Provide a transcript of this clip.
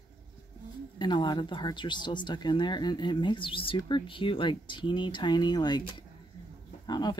And a lot of the hearts are still stuck in there, and it makes super cute, like teeny tiny, like, I don't know if